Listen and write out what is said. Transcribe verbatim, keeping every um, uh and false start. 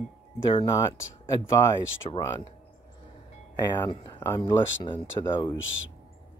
They're not advised to run. And I'm listening to those.